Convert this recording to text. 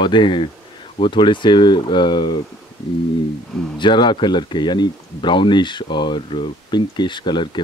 पौधे हैं वो थोड़े से जरा कलर के, यानी ब्राउनिश और पिंकिश कलर के।